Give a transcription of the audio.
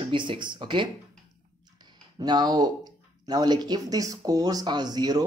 Should be 6. Okay, now like if the scores are 0,